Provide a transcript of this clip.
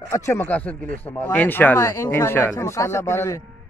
अच्छे मकासद के लिए इस्तेमाल। इंशाअल्लाह, इंशाअल्लाह। इंशाअल्लाह। बहरहाल।